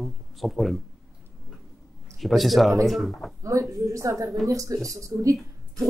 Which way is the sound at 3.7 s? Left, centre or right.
Right.